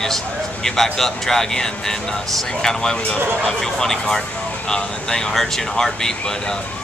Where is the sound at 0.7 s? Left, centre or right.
Centre.